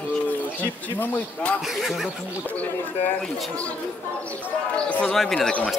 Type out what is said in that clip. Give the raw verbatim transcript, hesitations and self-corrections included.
Chip, chip. Da. A fost mai bine decât mă.